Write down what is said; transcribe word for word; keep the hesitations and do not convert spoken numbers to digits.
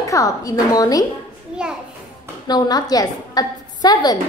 Wake up in the morning? Yes. No, not yes. At seven.